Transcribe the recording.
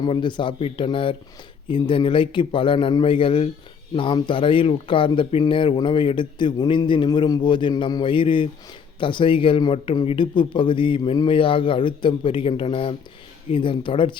அமர்ந்து சாப்பிட்டனர். இந்த நிலைக்கு பல நன்மைகள். நாம் தரையில் உட்கார்ந்த பின்னர் உணவை எடுத்து குனிந்து நிமிரும்போது நம் வயிறு தசைகள் மற்றும் இடுப்பு பகுதி மென்மையாக அழுத்தம் பெறுகின்றன. இதன் தொடர்ச்சி.